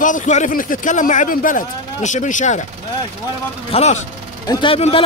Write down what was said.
الفاظك واعرف انك تتكلم مع ابن بلد مش ابن شارع. ماشي، وأنا برضه خلاص انت ابن بلد.